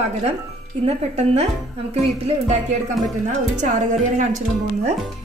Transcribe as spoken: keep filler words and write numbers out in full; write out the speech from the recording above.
സ്വാഗതം. ഇന്ന് പെട്ടെന്ന് നമുക്ക് വീട്ടിൽ ഉണ്ടാക്കിയെടുക്കാൻ പറ്റുന്ന ഒരു ചാറുകറിയാണ് കാണിച്ചു തരാൻ പോകുന്നത്.